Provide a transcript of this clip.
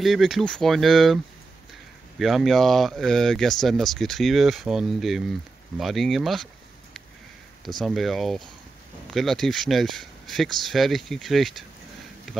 Liebe Klufreunde, wir haben ja gestern das Getriebe von dem Martin gemacht. Das haben wir ja auch relativ schnell fix fertig gekriegt.